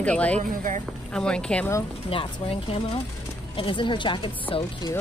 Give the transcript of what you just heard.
Alike. I'm wearing camo. Nat's wearing camo. And isn't her jacket so cute?